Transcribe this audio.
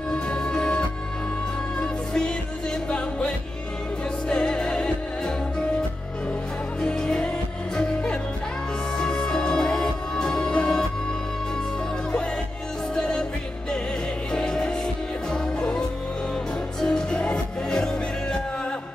Feel as if I'm wasted. And wasted every day. Oh, a little bit of love.